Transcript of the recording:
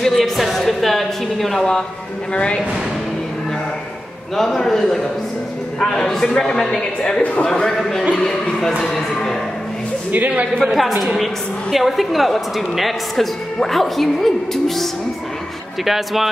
Really obsessed with the Kimi no Na wa, am I right? No, I'm not really like obsessed with it. I don't know, you've been recommending it to everyone. I'm recommending it because it is a good anime. You didn't recommend it for the past 2 weeks. Yeah, we're thinking about what to do next because we're out here, we want to do something. Do you guys want